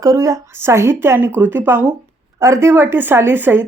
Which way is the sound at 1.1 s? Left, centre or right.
Right.